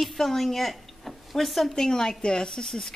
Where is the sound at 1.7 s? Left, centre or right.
Centre.